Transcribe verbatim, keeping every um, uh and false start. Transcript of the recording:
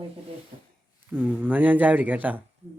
ഇഷ്ടം. ഉം, എന്നാൽ ഞാൻ ചായ കുടിക്കാം കേട്ടോ.